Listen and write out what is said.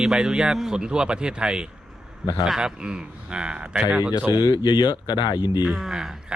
มีใบอนุญาตขนทั่วประเทศไทย นะครับ นะครับ แต่ ใคร ค่าขนส่ง จะซื้อเยอะๆก็ได้ยินดี ครับ